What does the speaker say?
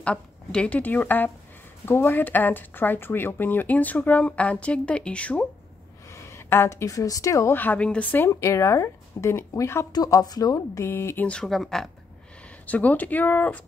Updated your app, go ahead and try to reopen your Instagram and check the issue. And if you're still having the same error, then we have to offload the Instagram app. So go to your